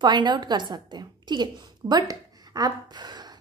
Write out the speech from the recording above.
Find out कर सकते हैं, ठीक है। बट आप